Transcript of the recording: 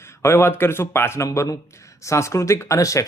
હવે વાત કરીશું 5 નંબરનું, સાંસ્કૃતિક અને શૈક્ષણિક.